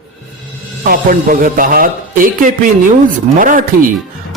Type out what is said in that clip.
आपण बघत आहात AKP news Marathi.